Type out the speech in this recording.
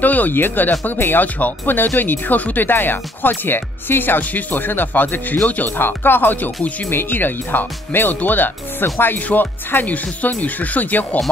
都有严格的分配要求，不能对你特殊对待呀。况且新小区所剩的房子只有9套，刚好9户居民一人一套，没有多的。此话一说，蔡女士、孙女士瞬间火冒。